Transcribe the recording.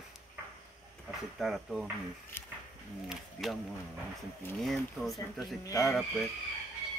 Aceptara todos mis, digamos, mis sentimientos, usted aceptara, pues.